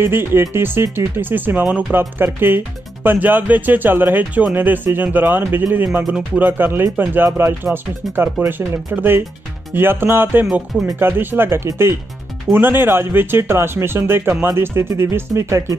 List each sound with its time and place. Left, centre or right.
0.0 s speech: right